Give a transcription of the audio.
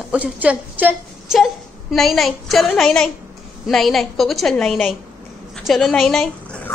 ओ चल चल चल, नहीं नहीं, चलो नहीं नहीं नहीं नहीं कोको चल, नहीं नहीं, चलो नहीं नहीं।